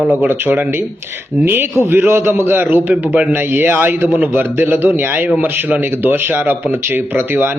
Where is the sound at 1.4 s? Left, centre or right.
Right.